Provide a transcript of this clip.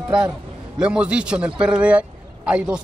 Entrar. Lo hemos dicho, en el PRD hay dos.